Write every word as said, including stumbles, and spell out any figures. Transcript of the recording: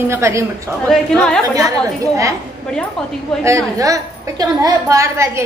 में करी। अरे किना आया बढ़िया कौतिक वो, बढ़िया कौतिक वो। अरे क्या है बार बार।